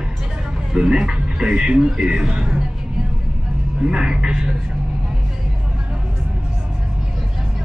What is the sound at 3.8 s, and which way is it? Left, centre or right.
Speech, centre.